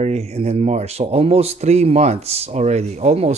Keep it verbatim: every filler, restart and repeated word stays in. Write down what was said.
And then March. So almost three months already. Almost.